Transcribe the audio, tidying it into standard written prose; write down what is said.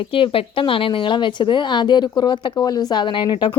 എനിക്ക് പെട്ടെന്നാണ് നീളം വെച്ചത്. ആദ്യം ഒരു കുറുവത്തൊക്കെ പോലൊരു സാധനമായിരുന്നു കേട്ടോ.